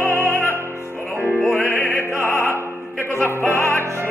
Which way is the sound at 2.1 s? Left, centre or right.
Left.